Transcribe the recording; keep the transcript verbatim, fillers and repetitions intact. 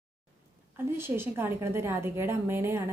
അതിനുശേഷം കാണിക്കുന്നത് രാധികയുടെ അമ്മേനെയാണ്.